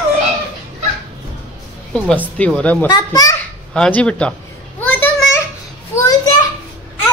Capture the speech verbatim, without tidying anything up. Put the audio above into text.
मस्ती हो रहा है, मस्ती। हाँ जी बेटा। वो तो मैं फूल से।